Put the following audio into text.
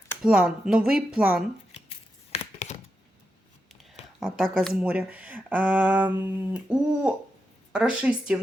План, новий план. Атака з моря. У рашистів.